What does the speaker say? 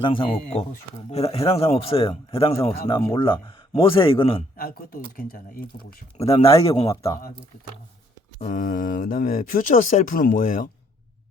해당 사항 없고. 보시고 뭐 해당 사항 없어요. 해당 사항 없어. 난 몰라. 모세 이거는. 아, 그것도 괜찮아. 이거 보시고. 그다음 나에게 고맙다. 아, 그것도 다. 그다음에 future self는 뭐예요?